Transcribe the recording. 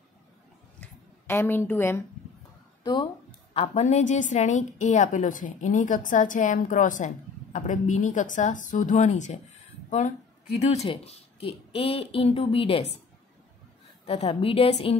એમ into એમ. તો આપણને જે શ્રેણિક એ આપેલો છે એની કક્ષા છે એમ ક્રોસ એન. આપણે બીની કક્ષા શોધવાની છે, પણ કીધું છે કે એ ઇન્ટુ બી ડેશ તથા બી ડેશ.